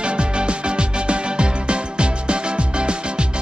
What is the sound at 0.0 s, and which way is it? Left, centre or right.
Music, right.